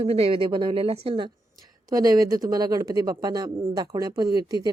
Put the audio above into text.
तुम्ही नैवेद्य बनवलेला असेल ना, तो नैवेद्य तुम्हाला गणपती बाप्पांना दाखवण्यापूर्वी तिथे.